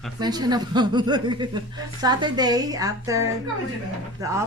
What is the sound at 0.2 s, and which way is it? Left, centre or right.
A woman's voice, centre.